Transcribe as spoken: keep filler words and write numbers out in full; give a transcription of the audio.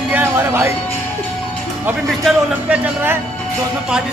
India है हमारे भाई। अभी मिस्टर ओलंपिया चल रहा है तो उसमें पार्टी।